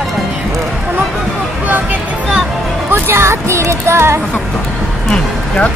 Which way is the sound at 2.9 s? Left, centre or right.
Right.